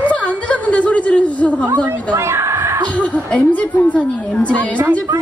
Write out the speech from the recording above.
풍선 안 드셨는데 소리 지르주셔서 감사합니다. MZ 풍선이 MZ 풍선? 네, MZ.